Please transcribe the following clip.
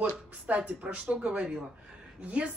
Вот, кстати, про что говорила. Если